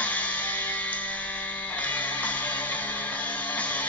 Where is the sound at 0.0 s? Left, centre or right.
Left.